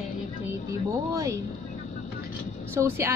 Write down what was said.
Very pretty boy. So, si